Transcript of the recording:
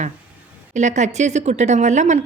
ఇలా కట్ చేసి కుట్టడం వల్ల మనకి